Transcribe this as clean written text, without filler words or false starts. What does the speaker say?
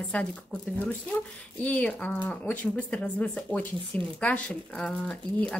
Садик какую-то вирусню, и очень быстро развился очень сильный кашель и